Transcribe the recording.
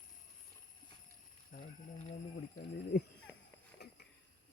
നമ്മളന്ന് പിടിക്കാൻ.